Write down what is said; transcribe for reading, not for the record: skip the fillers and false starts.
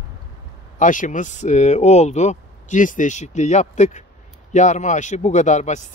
Aşımız oldu. Cins değişikliği yaptık. Yarma aşı bu kadar basit.